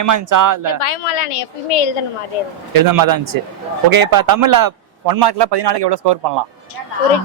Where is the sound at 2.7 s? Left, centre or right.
Right.